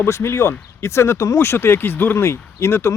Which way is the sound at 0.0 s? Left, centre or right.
Left.